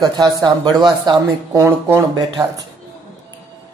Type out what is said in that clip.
કથા સાંભળવા સામે કોણ કોણ બેઠા છે.